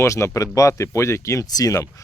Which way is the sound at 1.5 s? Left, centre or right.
Left.